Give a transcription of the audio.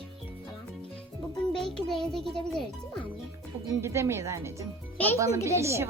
Tamam. Bugün belki denize gidebiliriz, değil mi anne? Bugün gidemeyiz anneciğim. Belki Babanın bir işi.